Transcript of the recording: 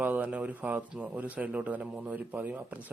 തന്നെ ഒരു ഭാഗത്ത് നിന്ന് ഒരു സൈഡിലോട്ട് തന്നെ 3 വരിപ്പാതയും അപ്പുറത്തെ.